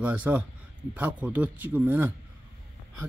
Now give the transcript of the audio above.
가서 이 바코드 찍으면은.